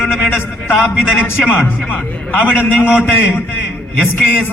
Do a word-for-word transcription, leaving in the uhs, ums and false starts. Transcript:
ഉലമയുടെ സ്ഥാപിത ലക്ഷ്യമാണ്. അവിടെ നിങ്ങോട്ട് S K S.